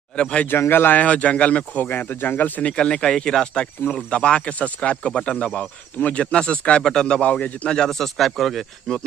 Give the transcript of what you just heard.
अरे भाई जंगल आए हैं और जंगल में खो गए हैं, तो जंगल से निकलने का एक ही रास्ता है कि तुम लोग दबा के सब्सक्राइब का बटन दबाओ। तुम लोग जितना सब्सक्राइब बटन दबाओगे, जितना ज़्यादा सब्सक्राइब करोगे, मैं उतना।